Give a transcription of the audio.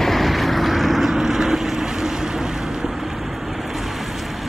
(no speech)